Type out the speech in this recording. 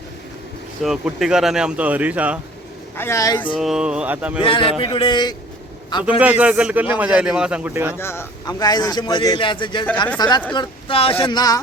So Kuttikar आनी आमचो हरीश हा. Hi guys. So आतां आमी We are happy today. So तुमकां कसली मजा आयली म्हाका सांग कुट्टीकार. आमकां आयज अशी मजा येयली, आमी सदांच करता अशें ना.